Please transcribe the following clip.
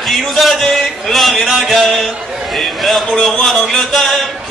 Qui nous a déclaré la guerre, et merde pour le roi d'Angleterre.